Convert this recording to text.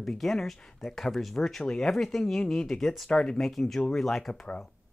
Beginners that covers virtually everything you need to get started making jewelry like a pro.